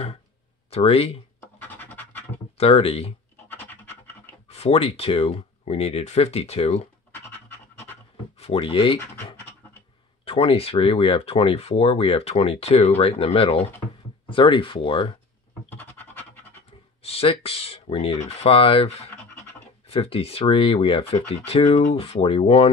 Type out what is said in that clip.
3, 30, 42, we needed 52, 48, 23, we have 24, we have 22 right in the middle, 34, 6, we needed 5, 53, we have 52, 41,